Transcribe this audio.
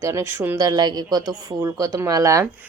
অনেক সুন্দর লাগে, কত ফুল কত মালা।